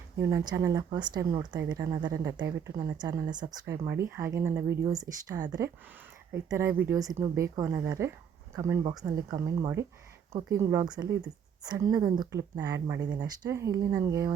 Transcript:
ನೀವು ನನ್ನ ಚಾನಲ್ನ ಫಸ್ಟ್ ಟೈಮ್ ನೋಡ್ತಾ ಇದ್ದೀರಾ ಅನ್ನೋದರಿಂದ ದಯವಿಟ್ಟು ನನ್ನ ಚಾನಲ್ನ ಸಬ್ಸ್ಕ್ರೈಬ್ ಮಾಡಿ. ಹಾಗೆ ನನ್ನ ವೀಡಿಯೋಸ್ ಇಷ್ಟ ಆದರೆ, ಈ ಥರ ವೀಡಿಯೋಸ್ ಇನ್ನೂ ಬೇಕು ಅನ್ನೋದಾದರೆ ಕಮೆಂಟ್ ಬಾಕ್ಸ್ನಲ್ಲಿ ಕಮೆಂಟ್ ಮಾಡಿ. ಕುಕ್ಕಿಂಗ್ ವ್ಲಾಗ್ಸಲ್ಲಿ ಇದು ಸಣ್ಣದೊಂದು ಕ್ಲಿಪ್ನ ಆ್ಯಡ್ ಮಾಡಿದ್ದೀನಿ ಅಷ್ಟೇ. ಇಲ್ಲಿ ನನಗೆ.